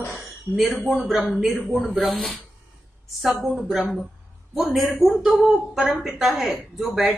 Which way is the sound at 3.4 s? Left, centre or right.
Centre.